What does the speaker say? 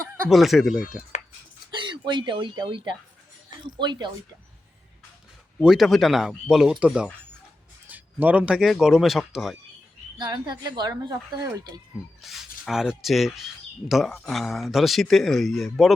বলেছে দিল এটা। ওইটা ওইটা ওইটা ওইটা ওইটা। ওইটা ফইটা না, বলো, উত্তর দাও। নরম থাকে গরমে শক্ত হয়। নরম থাকলে গরমে শক্ত হয়, ওইটাই। আর হচ্ছে ধরো শীতে বরফ।